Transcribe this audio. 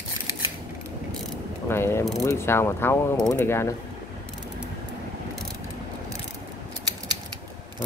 Con này em không biết sao mà tháo cái mũi này ra nữa.